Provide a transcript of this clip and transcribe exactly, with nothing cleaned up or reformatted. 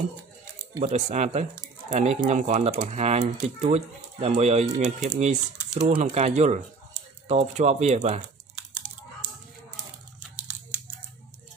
បិទឲ្យស្អាតទៅ។ តែនេះខ្ញុំគ្រាន់តែបង្ហាញតិចតួច ដើម្បីឲ្យមានភាពងាយស្រួលក្នុងការយល់តភ្ជាប់វាបាទ។